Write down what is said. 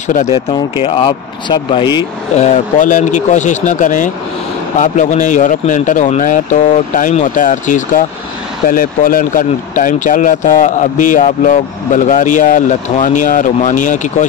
मशवरा देता हूँ कि आप सब भाई पोलैंड की कोशिश ना करें। आप लोगों ने यूरोप में एंटर होना है तो टाइम होता है हर चीज़ का। पहले पोलैंड का टाइम चल रहा था, अभी आप लोग बल्गारिया, लिथुआनिया, रोमानिया की कोशिश।